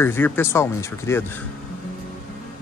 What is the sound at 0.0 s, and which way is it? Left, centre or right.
Speech, centre.